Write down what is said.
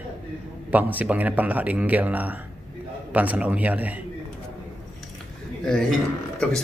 Bangci bangin a panlak ding gelna pansan om hia le? Hih tawh.